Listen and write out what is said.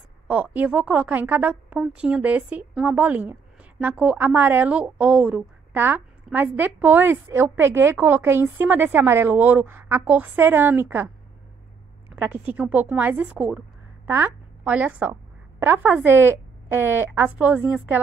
Ó, e eu vou colocar em cada pontinho desse uma bolinha, na cor amarelo ouro, tá? Mas depois eu peguei e coloquei em cima desse amarelo ouro a cor cerâmica, pra que fique um pouco mais escuro, tá? Olha só, pra fazer as florzinhas que ela